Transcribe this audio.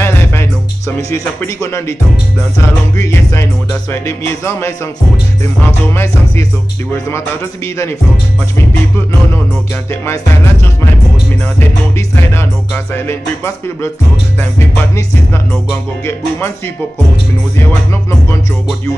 Life I know. So me say some pretty gun on the toe. Dance all hungry, yes I know. That's why them ears all my song for. Them also my song say so. The words matter just beat and the flow. Watch me people, no, no, no. Can't take my style, that's just my mode. Me not take no this side, I know. Cause silent river spill blood slow. Time for badness is not no. Go and go get broom and sweep up house. Me knows you was enough, enough control. But you.